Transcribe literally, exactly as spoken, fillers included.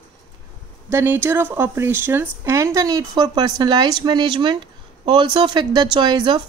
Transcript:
The nature of operations and the need for personalized management also affect the choice of.